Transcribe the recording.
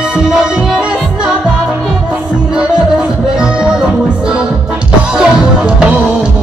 Si no tienes nada que decirme respecto a lo nuestro, como tu amor.